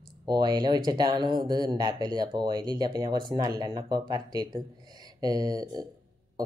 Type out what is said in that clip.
Oil ഒഴിച്ചിട്ടാണ് ഇത് ഉണ്ടാക്കൽ. അപ്പോൾ ഓയിലില്ല. അപ്പോൾ ഞാൻ കുറച്ച് നല്ലെണ്ണ ഒക്കെ പരട്ടിയിട്ട്.